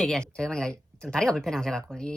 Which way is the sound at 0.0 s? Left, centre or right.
Centre.